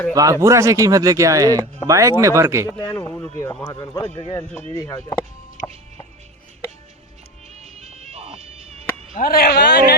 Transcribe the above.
वाघपुरा से कीमत लेके आए हैं बाइक में भर के। એટલે એનું ઓલું કહેવાય મહત્વનું ભલે ગગન સુધી. અરે વાહ.